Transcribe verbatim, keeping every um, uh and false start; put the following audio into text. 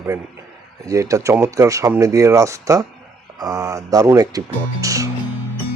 যে এটা চমৎকার সামনে দিয়ে রাস্তা, দারুণ একটি প্লট।